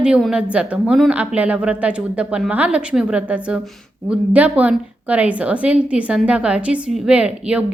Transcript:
येऊनच जातं. म्हणून आपल्याला व्रताचे उद्यापन, महालक्ष्मी व्रताचं उद्यापन करायचं असेल ती संध्याकाळचीच वेळ योग्य.